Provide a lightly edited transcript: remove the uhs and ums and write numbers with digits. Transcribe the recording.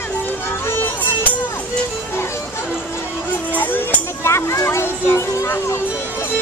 Like that boy does not.